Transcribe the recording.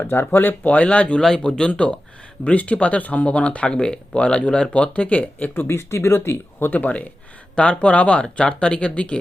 যার ফলে 1 জুলাই পর্যন্ত বৃষ্টিপাতের সম্ভাবনা থাকবে। 1 জুলাইয়ের পর থেকে একটু বৃষ্টি বিরতি হতে পারে, তারপর আবার 4 তারিখের দিকে।